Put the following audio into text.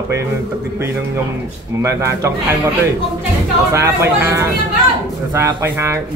ពេលទឹកទី2ហ្នឹងខ្ញុំមិនមែនថាចង់ថែមគាត់ទេដោយសារបញ្ហា។